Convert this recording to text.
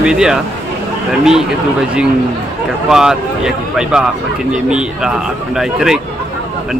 Media la mih katu ka jingkyrpad ïa ki paidbah ba kin ïa mih la 29 tarik ban